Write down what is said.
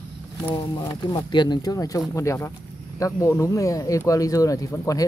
Mà cái mặt tiền đằng trước này trông còn đẹp lắm. Các bộ núm equalizer này thì vẫn còn hết.